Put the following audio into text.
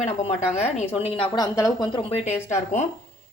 நம்ப மாட்டாங்க. நீங்கள் சொன்னீங்கன்னா கூட அந்தளவுக்கு வந்து ரொம்பவே டேஸ்ட்டாக இருக்கும்.